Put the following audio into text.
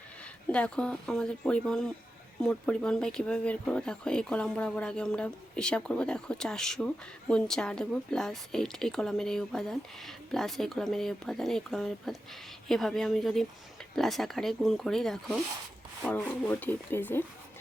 দেখো, আমাদের পরিবহন, মোট পরিবহন ব্যয় কীভাবে বের করবো? দেখো, এই কলাম বরাবর আগে আমরা হিসাব করবো। দেখো, 400 গুণ 4 দেবো, প্লাস এই কলামের এই উপাদান, প্লাস এই কলামের এই উপাদান, এই কলামের উপাদান। এভাবে আমি যদি প্লাস আকারে গুণ করি, দেখো পরবর্তী পেজে।